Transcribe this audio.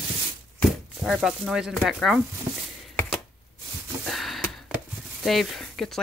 Sorry about the noise in the background. Dave gets